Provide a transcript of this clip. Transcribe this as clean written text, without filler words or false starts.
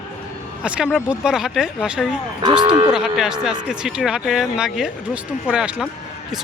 আজকে আমরা বুধবার হাটে রাজশাহী রুস্তমপুর হাটে আসছি। আজকে সিটির হাটে না গিয়ে রুস্তমপুরে আসলাম। কিছু।